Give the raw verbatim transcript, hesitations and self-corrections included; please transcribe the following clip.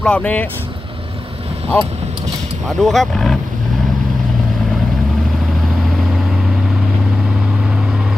รอบนี้ เอา มาดูครับ